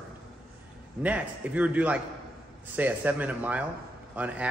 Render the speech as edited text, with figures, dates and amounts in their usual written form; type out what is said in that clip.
Next, if you were to do like, say a 7-minute mile on